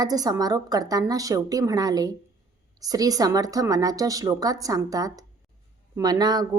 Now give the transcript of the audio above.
समारोप करताना शेवटी म्हणाले, श्री समर्थ मनाच्या श्लोकात सांगतात, मना.